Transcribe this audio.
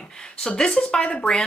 So this is by the brand